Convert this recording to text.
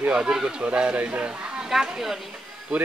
थियो, हजुरको छोरा रहेछ। काप्यो अलि। पुरै।